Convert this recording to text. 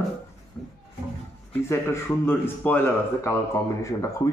পিছে একটা সুন্দর স্পয়লার আছে, কালার কম্বিনেশনটা খুবই।